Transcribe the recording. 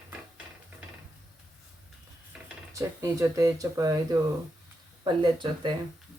ಚಟ್ನಿ ಜೊತೆ, ಇದು ಪಲ್ಯದ ಜೊತೆ.